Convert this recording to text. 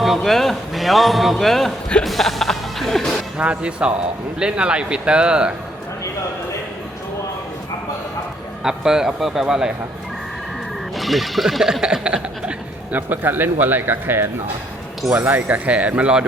ลูกเออเหนียวลูกเออ ท่าที่สองเล่นอะไรปีเตอร์ upper upper แปลว่าอะไรคะ uppercut เล่นหัวไหล่กับแขนเนาะหัวไหล่กับแขนมารอดู